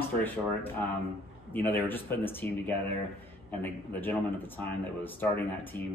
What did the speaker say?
Story short, you know, they were just putting this team together, and the gentleman at the time that was starting that team.